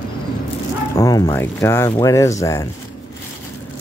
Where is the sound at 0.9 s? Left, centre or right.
Centre.